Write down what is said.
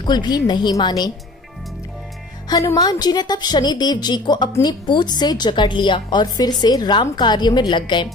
बिल्कुल भी नहीं माने। हनुमान जी ने तब शनिदेव जी को अपनी पूंछ से जकड़ लिया और फिर से राम कार्य में लग गए।